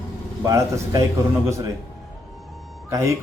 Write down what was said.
बाळा, तसं काही करू नकोस रे. काही.